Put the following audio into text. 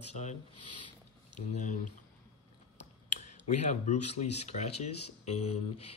Side. And then we have Bruce Lee scratches, and